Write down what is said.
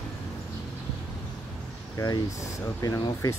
Guys, open ang office.